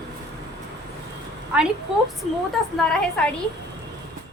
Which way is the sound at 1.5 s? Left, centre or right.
Centre.